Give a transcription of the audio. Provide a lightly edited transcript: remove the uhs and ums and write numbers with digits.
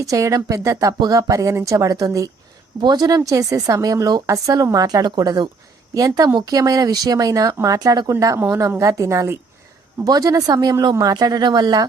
చేయడం పెద్ద తప్పుగా పరిగణించబడుతుంది. భోజనం చేసే సమయంలో అస్సలు మాట్లాడకూడదు. ఎంత ముఖ్యమైన విషయమైనా మాట్లాడకుండా మౌనంగా తినాలి. భోజన సమయంలో మాట్లాడడం వల్ల